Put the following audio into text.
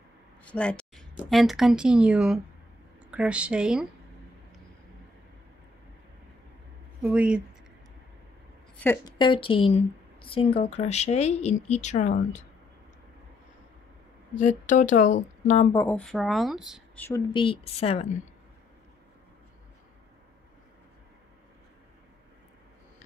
Flat and continue crocheting with 13 single crochet in each round. The total number of rounds should be 7.